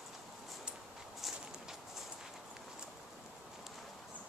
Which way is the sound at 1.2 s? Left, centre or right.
Centre.